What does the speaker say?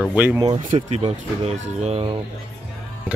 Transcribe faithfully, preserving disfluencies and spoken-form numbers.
Way more, fifty bucks for those as well.